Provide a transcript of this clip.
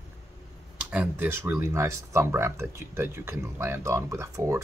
And this really nice thumb ramp that you can land on with a forward